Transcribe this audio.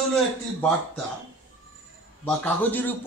হলো একটি বার্তা বা কাগজের উপর।